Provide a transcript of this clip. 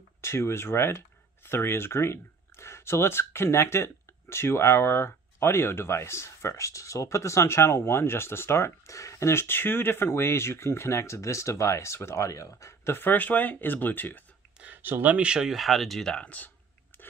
2 is red, 3 is green. So let's connect it to our audio device first. So we'll put this on channel 1 just to start. And there's two different ways you can connect this device with audio. The first way is Bluetooth. So let me show you how to do that.